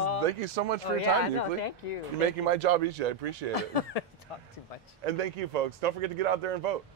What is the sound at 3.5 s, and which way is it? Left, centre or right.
Speech, left.